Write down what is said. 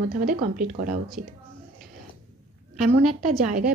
মধ্যে আমাদের কমপ্লিট করা উচিত। এমন একটা জায়গায়।